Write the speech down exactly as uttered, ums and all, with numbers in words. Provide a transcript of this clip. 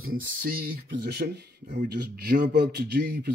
In C position, and we just jump up to G position.